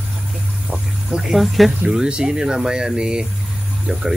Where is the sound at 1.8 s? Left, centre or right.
Centre.